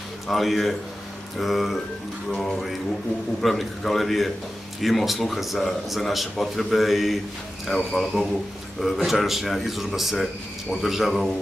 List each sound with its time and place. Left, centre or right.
0.3 s a man's voice: centre